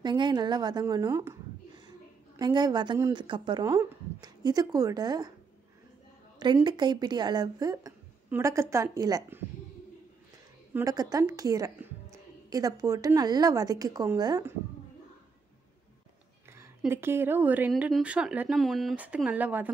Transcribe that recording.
வெங்காயம் நல்லா வதங்கணும். வெங்காயம் வதங்கினதுக்கப்புறம் இது கூட 2 கைப்பிடி அளவு முடக்கத்தான் இலை, முடக்கத்தான் கீரை இதை போட்டு நல்லா வதக்கிக்கோங்க. இந்த கீரை ஒரு 2 நிமிஷம் இல்லைன்னா 3 நிமிஷத்துக்கு நல்லா.